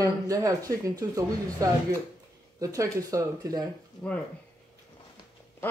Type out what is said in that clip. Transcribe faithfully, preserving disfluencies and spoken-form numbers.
They have chicken too, so we decided to get the turkey sub today. Right.